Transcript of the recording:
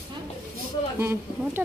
মোটা।